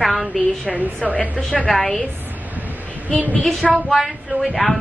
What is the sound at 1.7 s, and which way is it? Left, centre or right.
Speech, centre.